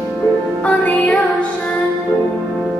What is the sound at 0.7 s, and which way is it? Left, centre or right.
Music, centre.